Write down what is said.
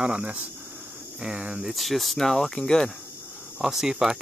Out on this, and it's just not looking good. I'll see if I